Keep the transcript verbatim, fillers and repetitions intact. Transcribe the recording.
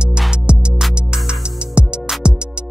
(no speech)